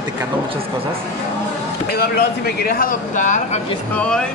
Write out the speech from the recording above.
Platicando muchas cosas. Eva Blond, si me quieres adoptar, aquí estoy.